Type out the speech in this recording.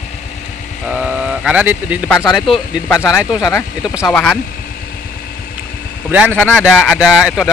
Karena di depan sana itu pesawahan. Kemudian di sana ada